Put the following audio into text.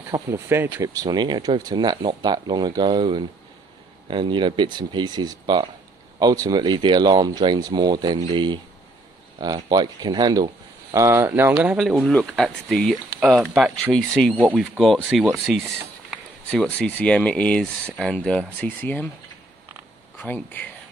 A couple of fair trips on it. I drove to Nat not that long ago, and you know, bits and pieces, but ultimately the alarm drains more than the bike can handle. Now I'm going to have a little look at the battery, see what we've got, see what CCM it is, and CCM crank.